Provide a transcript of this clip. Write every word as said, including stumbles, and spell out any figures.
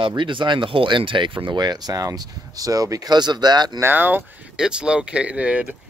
Uh, redesigned the whole intake from the way it sounds. So because of that, now it's located